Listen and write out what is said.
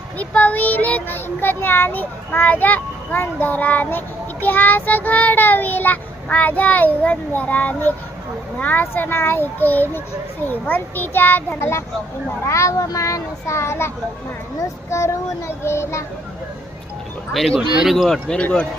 दीपविले ज्ञानी माझ्या युगंधराने, इतिहास घडविला माझ्या युगंधराने. नास नाही केली श्रीमंतीच्या धनाला, भीमराव माणसाला माणूस करून गेला. Very good, very good, very good.